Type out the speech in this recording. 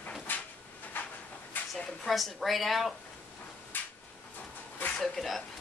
So I can press it right out and soak it up.